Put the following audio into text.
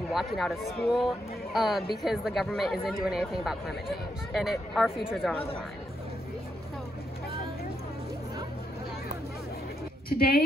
Walking out of school because the government isn't doing anything about climate change, and our futures are on the line. Today,